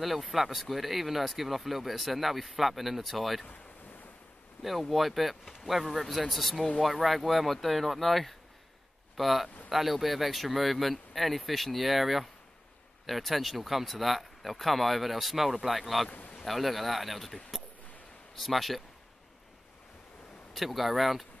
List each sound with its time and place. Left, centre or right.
0.0 s speech: centre
4.6 s speech: centre
16.1 s a sound: left
16.4 s speech: centre
20.5 s speech: centre